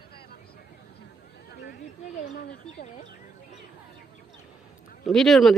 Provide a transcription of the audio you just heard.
ভিডিওর মধ্যে।